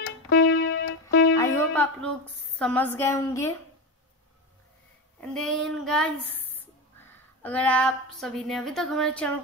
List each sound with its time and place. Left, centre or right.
0.3 s music: left
1.3 s music: centre
2.6 s a woman's voice: centre
5.3 s child singing: centre
6.6 s a woman's voice: centre